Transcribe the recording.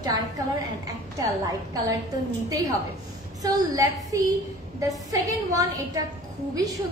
Dark colour and একটা light colour তো নিতেই হবে। So let's see the second one. এটা খুবই সুন্দর।